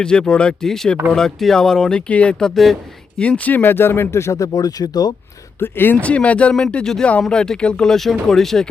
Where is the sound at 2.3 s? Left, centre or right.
Centre.